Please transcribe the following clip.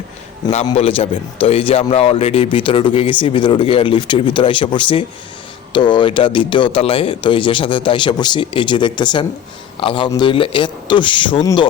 নাম বলে যাবেন। তো এই যে আমরা অলরেডি ভিতরে ঢুকে গেছি, ভিতরে ঢুকে লিফটের ভিতরে আইসা পড়ছি। তো এটা দ্বিতীয় তলায়। তো এই যে সাথে আইসা পড়ছি, এই যে দেখতেছেন আলহামদুলিল্লাহ এত সুন্দর।